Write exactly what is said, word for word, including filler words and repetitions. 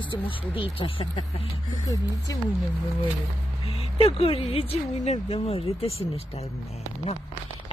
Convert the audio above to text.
Μουσουδίτσα σου. Το κορίτσι μου είναι αυτό, μωρέ. Το κορίτσι μου είναι αυτό, μωρέ. Το συναισθημένο.